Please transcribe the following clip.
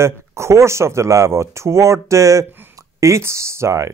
Course of the lava toward the east side.